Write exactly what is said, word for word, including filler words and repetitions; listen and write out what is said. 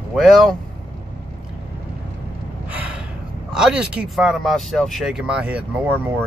Well, I just keep finding myself shaking my head more and more.